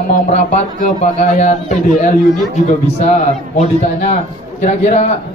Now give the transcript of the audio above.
Mau merapat ke pakaian PDL unit juga bisa. Mau ditanya kira-kira.